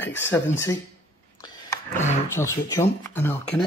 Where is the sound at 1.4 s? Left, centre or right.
Centre.